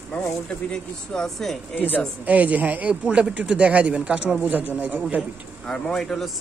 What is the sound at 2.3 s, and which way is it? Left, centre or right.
Speech, right.